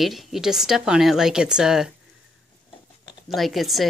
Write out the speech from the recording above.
You just step on it like it's a